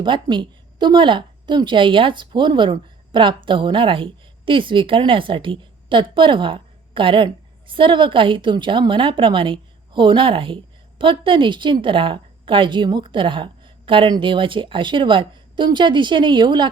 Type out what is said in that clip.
बातमी तुम्हाला तुमच्या याच फोनवरून प्राप्त होणार आहे. ती स्वीकारण्यासाठी तत्पर व्हा, कारण सर्व काही तुमच्या मनाप्रमाणे होणार आहे. फक्त निश्चिंत राहा, काळजीमुक्त राहा, कारण देवाचे आशीर्वाद तुमच्या दिशेने येऊ.